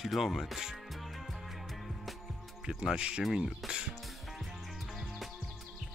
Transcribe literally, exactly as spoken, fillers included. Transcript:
Kilometr. piętnaście minut.